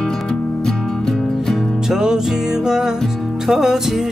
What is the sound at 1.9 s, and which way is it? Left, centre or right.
Music, centre.